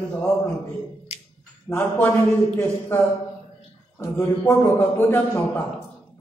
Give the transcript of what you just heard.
जबाब नव्हते. Narco analysis टेस्टचा जो रिपोर्ट होता तो त्यात नव्हता.